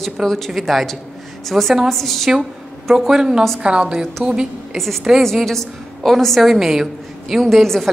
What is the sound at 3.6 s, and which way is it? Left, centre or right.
A woman's voice, right.